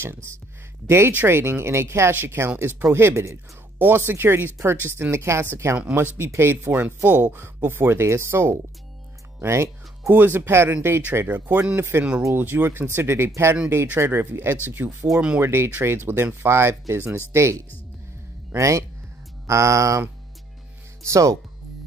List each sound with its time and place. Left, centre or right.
0.0 s speech: right
3.7 s speech: right
10.0 s speech: right
15.1 s speech: centre
15.4 s speech: right
18.6 s speech: right
21.0 s speech: right